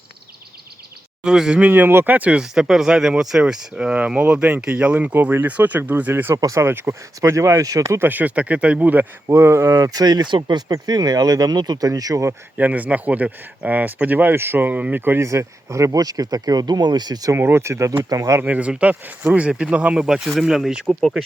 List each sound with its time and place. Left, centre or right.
1.2 s speech: centre
1.6 s speech: right
2.1 s speech: right
2.4 s speech: centre; by 6.3 s right
6.3 s speech: right
6.7 s speech: right
7.2 s speech: right
7.9 s speech: right
9.2 s speech: right
12.5 s speech: right
15.2 s speech: right
17.3 s speech: right
18.4 s speech: centre